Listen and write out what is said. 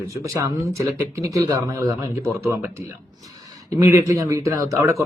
പക്ഷെ അന്ന് ചില ടെക്നിക്കൽ കാരണങ്ങൾ കാരണം എനിക്ക് പുറത്തു പോകാൻ പറ്റിയില്ല. ഇമ്മീഡിയറ്റ്ലി ഞാൻ വീട്ടിനകത്ത് അവിടെ.